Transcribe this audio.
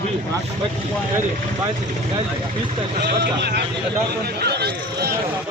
20, 25, 30, 35, 40, 45, 50, 1850.